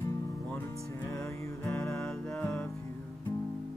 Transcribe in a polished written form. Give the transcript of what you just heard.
I wanna tell you that I love you.